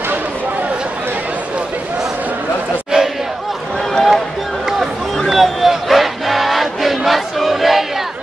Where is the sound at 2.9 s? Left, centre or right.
Centre.